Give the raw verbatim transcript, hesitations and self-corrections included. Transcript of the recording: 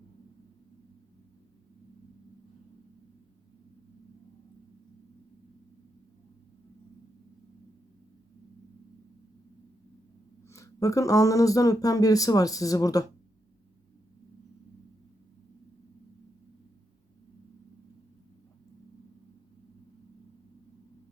Bakın alnınızdan öpen birisi var sizi burada.